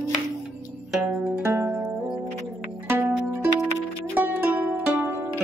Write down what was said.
(no speech)